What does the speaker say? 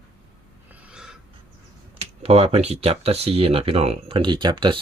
เพราะว่าเพิ่นสิจับแตะซีนะพี่น้องเพิ่นสิจับแตะ